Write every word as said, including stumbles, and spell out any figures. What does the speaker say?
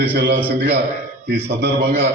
వెళ్ళాల్సిందిగా ఈ సందర్భంగా.